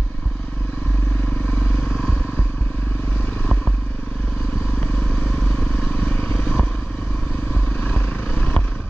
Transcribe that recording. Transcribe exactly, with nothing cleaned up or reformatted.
(no speech)